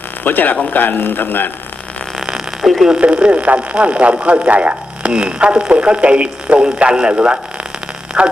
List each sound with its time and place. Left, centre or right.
0.3 s a man's voice: left
2.2 s a sound: centre
2.9 s speech: right